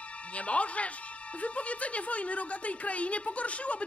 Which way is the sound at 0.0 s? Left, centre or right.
Left.